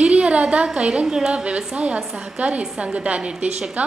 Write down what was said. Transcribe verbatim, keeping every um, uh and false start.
ಹಿರಿಯರಾದ ಕೈರಂಗಳ ವ್ಯವಸಾಯ ಸಹಕಾರಿ ಸಂಘದ ನಿರ್ದೇಶಕ.